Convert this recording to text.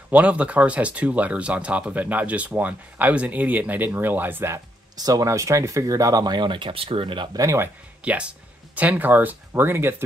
One of the cars has two letters on top of it, not just one. I was an idiot and I didn't realize that. So when I was trying to figure it out on my own, I kept screwing it up. But anyway, yes, 10 cars. We're going to get through.